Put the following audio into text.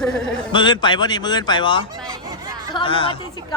มื้ออื่นไปบ่นี่มื้ออื่นไปบ่ ไปจ้ะ นึกว่าที่สิ